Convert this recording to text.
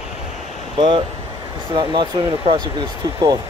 But it's not swimming across it because it's too cold.